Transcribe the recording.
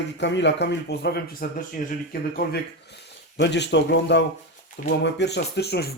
Kamila. Kamil, pozdrawiam Cię serdecznie, jeżeli kiedykolwiek będziesz to oglądał. To była moja pierwsza styczność w